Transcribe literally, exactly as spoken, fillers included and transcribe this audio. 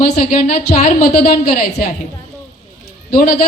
सगळ्यांना चार मतदान करायचे आहे. दोन हजार.